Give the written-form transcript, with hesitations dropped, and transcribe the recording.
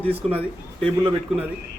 తీసుకున్నది, టేబుల్లో పెట్టుకున్నది.